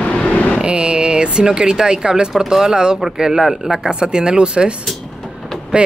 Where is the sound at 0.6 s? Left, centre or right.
Right.